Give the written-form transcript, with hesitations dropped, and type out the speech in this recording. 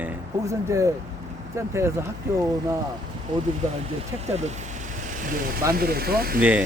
거기서 이제 센터에서 학교나 어디로다가 이제 책자를 이제 만들어서 네.